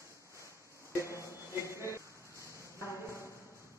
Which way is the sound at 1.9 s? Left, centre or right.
Right.